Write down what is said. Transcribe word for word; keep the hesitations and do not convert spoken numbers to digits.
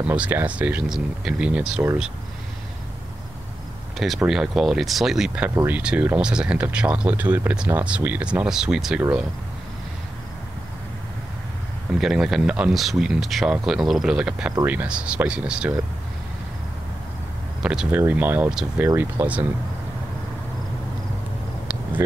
Most gas stations and convenience stores. It tastes pretty high quality. It's slightly peppery too. It almost has a hint of chocolate to it, but it's not sweet. It's not a sweet cigarillo. I'm getting like an unsweetened chocolate and a little bit of like a pepperiness, spiciness to it. But it's very mild. It's very pleasant.